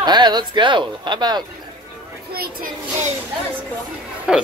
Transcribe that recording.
All right, let's go. How about Clayton? That was cool. That was